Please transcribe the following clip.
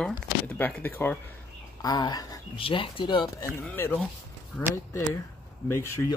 At the back of the car, I jacked it up in the middle right there. Make sure you